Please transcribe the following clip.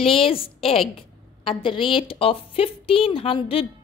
Lays egg at the rate of 1500